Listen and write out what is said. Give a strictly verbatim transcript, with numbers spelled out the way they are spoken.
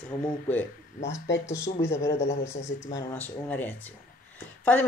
Comunque mi aspetto subito però dalla prossima settimana una, una reazione. Fatemi